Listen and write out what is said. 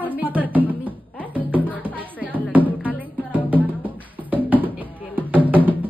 Mummy, एक side Laddu उठा ले, एक केला।